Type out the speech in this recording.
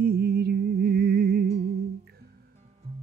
る。